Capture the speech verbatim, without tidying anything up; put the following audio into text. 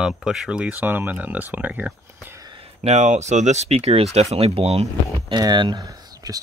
Uh, push release on them, and then this one right here. Now, so this speaker is definitely blown, and just